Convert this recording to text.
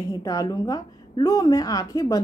नहीं टालूंगा। लो मैं आंखें बंद।